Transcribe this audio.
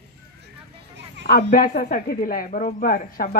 अभ्यासासाठी दिलाय, बरोबर, शाबास.